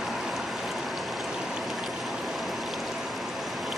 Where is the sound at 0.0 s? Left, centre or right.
Centre.